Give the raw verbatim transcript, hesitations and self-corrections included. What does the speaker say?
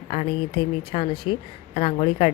आणि इथे मी छान अशी रांगोळी काढली.